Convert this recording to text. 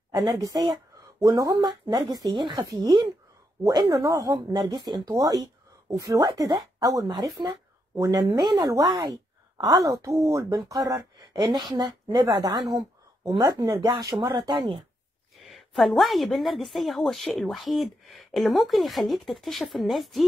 النرجسية، وإن هم نرجسيين خفيين، وإن نوعهم نرجسي انطوائي. وفي الوقت ده أول ما عرفنا ونمينا الوعي على طول بنقرر إن إحنا نبعد عنهم وما بنرجعش مرة تانية. فالوعي بالنرجسية هو الشيء الوحيد اللي ممكن يخليك تكتشف الناس دي.